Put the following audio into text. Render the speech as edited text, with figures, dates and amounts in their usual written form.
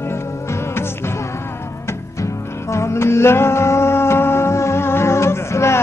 Slide. On the love slide.